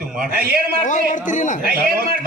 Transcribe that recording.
ಏನ್ ಮಾಡ್ತೀರಿ? ಮಾಡ್ತೀರಿ? ಏನ್ ಮಾಡ್ತೀರಿ?